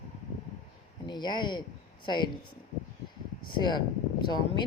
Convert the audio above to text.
อันนี้ยายใส่เชือก 2 มิล